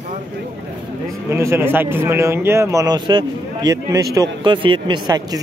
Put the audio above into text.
Bunisini 8 millionga, manosi 79 78.